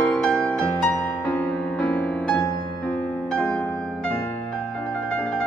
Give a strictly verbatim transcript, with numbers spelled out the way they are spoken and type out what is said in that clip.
(no speech)